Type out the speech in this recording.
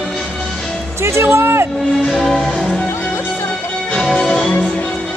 2, 2, 1.